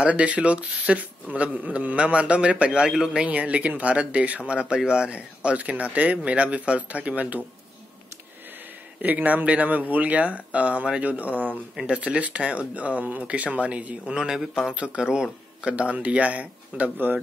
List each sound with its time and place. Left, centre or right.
0.0 s speech: right
2.9 s speech: centre
3.2 s speech: right
9.0 s speech: right; by 15.2 s centre
15.7 s speech: right